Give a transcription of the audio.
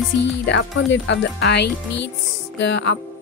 See, the upper lid of the eye meets the